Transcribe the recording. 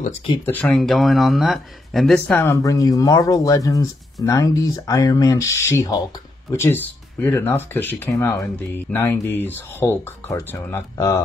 Let's keep the train going on that. And this time I'm bringing you Marvel Legends 90s Iron Man She-Hulk, which is weird enough because she came out in the 90s Hulk cartoon, not